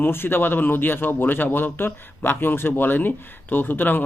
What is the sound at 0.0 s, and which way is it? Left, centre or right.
Speech, left.